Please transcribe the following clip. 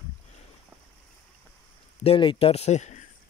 Deleitarse.